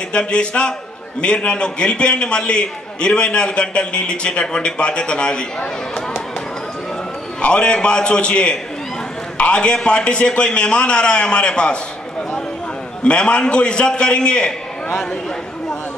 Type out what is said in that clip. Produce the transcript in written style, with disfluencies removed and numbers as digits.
సిద్ధం చేసినా మీరు నన్ను గెలిపేయండి, మళ్ళీ 24 గంటలు నీళ్ళు ఇచ్చేటటువంటి బాధ్యత నాది। और एक बात सोचिए, आगे पार्टी से कोई मेहमान आ रहा है हमारे पास, मेहमान को इज्जत करेंगे।